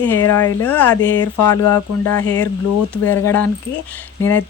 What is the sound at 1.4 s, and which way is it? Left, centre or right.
Speech, left.